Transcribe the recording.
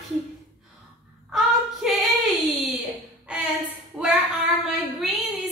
Okay. And where are my green?